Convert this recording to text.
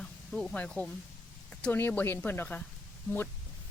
ลูกหอยขม ช่วงนี้บ่เห็นเพิ่นดอกค่ะ มุด